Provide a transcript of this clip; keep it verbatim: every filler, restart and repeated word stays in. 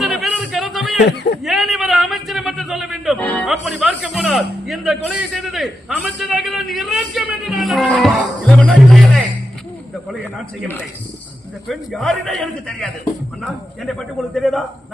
இத்தனை பேர் இருக்கிற சபையில் ஏன் இவர் அமைச்சரை மட்டும் சொல்ல வேண்டும்? அப்படி பார்க்க போனால் இந்த கொலையை செய்தது அமைச்சராக தான் இருக்கும் என்று நான் இல்லை மன்னா, இல்லை, இல்லை. இந்த கொலையை நான் செய்யவில்லை. இந்த பெண் யாருன்னே எனக்கு தெரியாது. அண்ணா, என்னை பற்றி உங்களுக்கு தெரியாதா?